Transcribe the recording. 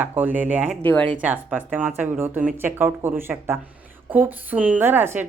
दाखवलेले आहेत दिवाळीच्या आसपास, तेव्हाचा व्हिडिओ तुम्ही चेकआउट करू शकता. खूप सुंदर असे.